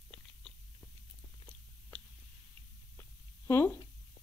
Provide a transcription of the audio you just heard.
Hmm?